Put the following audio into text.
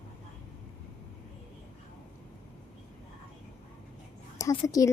Touch screen.